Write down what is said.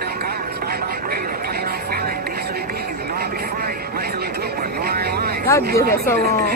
Y'all did that so wrong.